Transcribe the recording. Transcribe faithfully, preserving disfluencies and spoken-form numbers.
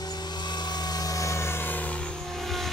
(no speech)